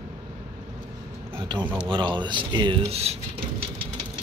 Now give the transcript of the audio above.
I don't know what all this is.